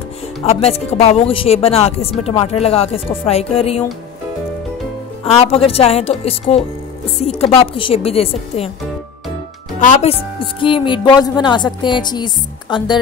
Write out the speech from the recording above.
अब मैं इसके कबाबों की शेप बना के इसमें टमाटर लगा के इसको फ्राई कर रही हूँ। आप अगर चाहें तो इसको सीख कबाब की शेप भी दे सकते हैं। आप इसकी मीट बॉल्स भी बना सकते हैं, चीज़ अंदर।